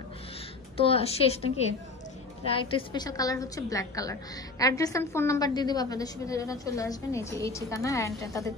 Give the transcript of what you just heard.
তো শেষ নাকি? একটা স্পেশাল কালার হচ্ছে black colour. Address and phone number দিয়ে দেবো আপনাদের সুবিধার জন্য, চলে আসবেন এই যে এই ঠিকানা। অ্যান্ড তাদের।